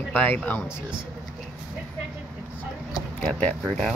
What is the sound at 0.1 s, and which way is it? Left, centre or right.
Speech, left.